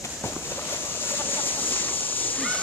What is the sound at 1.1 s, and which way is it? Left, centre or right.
Splash, left.